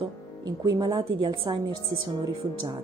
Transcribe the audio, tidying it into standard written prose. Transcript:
In cui i malati di Alzheimer si sono rifugiati.